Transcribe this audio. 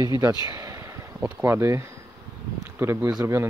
Widać odkłady, które były zrobione.